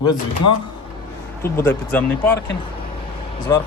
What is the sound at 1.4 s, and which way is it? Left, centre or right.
Speech, centre.